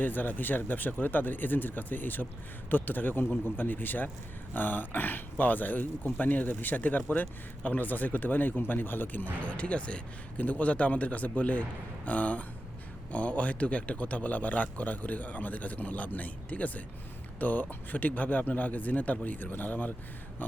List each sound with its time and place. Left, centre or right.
0.0 s speech: left